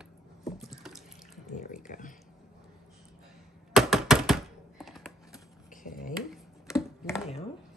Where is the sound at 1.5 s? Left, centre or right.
Left.